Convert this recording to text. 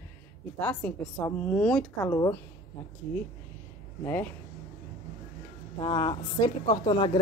E tá assim, pessoal, muito calor aqui, né? Tá sempre cortando a grama.